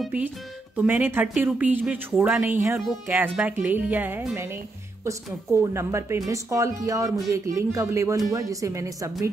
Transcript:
Rupees. तो मैंने 30 rupees भी छोड़ा नहीं है और वो कैशबैक ले लिया है। मैंने उसको नंबर पे मिस कॉल किया और मुझे एक लिंक अवेलेबल हुआ जिसे मैंने सबमिट।